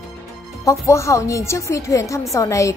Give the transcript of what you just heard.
Hoắc Vũ Hạo nhìn chiếc phi thuyền thăm dò này.